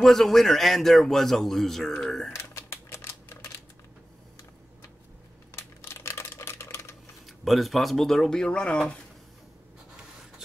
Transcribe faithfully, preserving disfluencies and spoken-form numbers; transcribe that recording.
Was a winner and there was a loser. But it's possible there will be a runoff.